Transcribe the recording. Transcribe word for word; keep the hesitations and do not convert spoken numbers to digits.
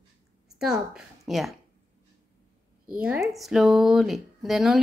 Stop. Yeah. Here. Slowly. Then only.